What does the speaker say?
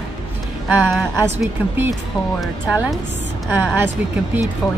As we compete for talents, as we compete for